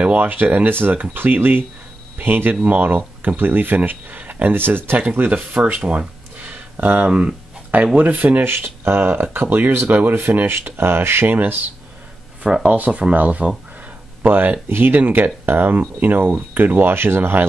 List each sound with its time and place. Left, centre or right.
0.0 s speech: right
0.7 s speech: right
2.5 s speech: right
5.9 s a sound: right
7.1 s speech: right
8.5 s speech: right
11.3 s speech: right
12.7 s speech: right